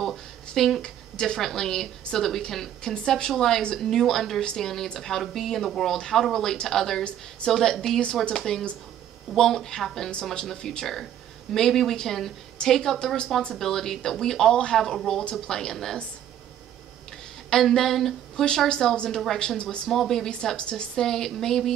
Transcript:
Think differently so that we can conceptualize new understandings of how to be in the world, how to relate to others, so that these sorts of things won't happen so much in the future. Maybe we can take up the responsibility that we all have a role to play in this, and then push ourselves in directions with small baby steps to say, maybe.